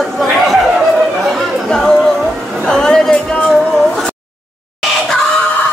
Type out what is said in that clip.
Kau, kau.